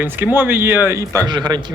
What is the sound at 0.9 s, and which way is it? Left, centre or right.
Speech, right.